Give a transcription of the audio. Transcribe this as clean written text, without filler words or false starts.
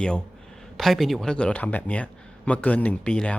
ยวไพ่ใบนี้บอกว่าถ้าเกิดเราทำแบบนี้มาเกิน 1 ปีแล้ว